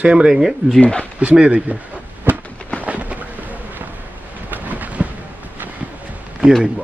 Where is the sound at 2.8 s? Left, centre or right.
Right.